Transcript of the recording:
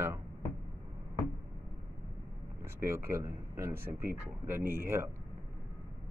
Now. Still killing innocent people that need help.